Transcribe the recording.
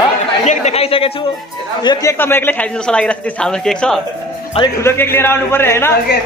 Cake देखाइसकेको छु। यो cake त म एक्लै खाइदिन्छु जस्तो लागिरहेको छ, त्यति सानो केक छ। अलिक ठुलो केक लिएर आउनु पर्यो होइन।